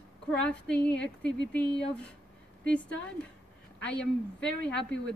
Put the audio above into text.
crafting activity of this time. I am very happy with